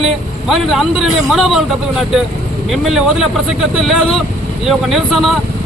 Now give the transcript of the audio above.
Minority అందరినీ మనోభావాలు దెబ్బతిన్నట్టే. మిమ్మల్ని వదిలే ప్రసక్తి లేదు. ఈ యొక్క నిరసన.